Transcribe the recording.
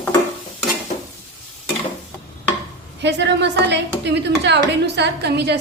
हे सर्व मसाले तुम्ही तुमच्या आवडीनुसार कमी जास्त.